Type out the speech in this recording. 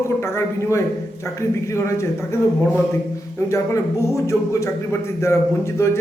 টাকার বিনিময়ে চাকরি বিক্রি করা হয়েছে, তা কিন্তু মর্মান্তিক এবং যার ফলে বহু যোগ্য চাকরি প্রার্থীর দ্বারা বঞ্চিত হয়েছে।